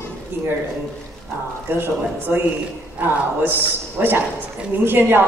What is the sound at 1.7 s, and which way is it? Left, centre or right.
A woman's voice, right.